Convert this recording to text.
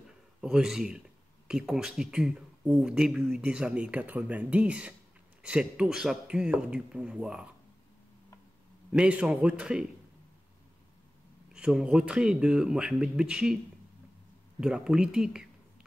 Rezil, qui constitue au début des années 90 cette ossature du pouvoir. Mais son retrait de Mohamed Betchit de la politique.